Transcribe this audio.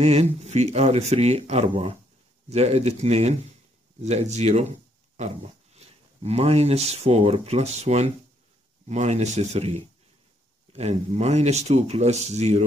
2 في R3 4 زائد 2 زائد 0 4، minus 4 plus 1 minus 3 and minus 2 plus 0.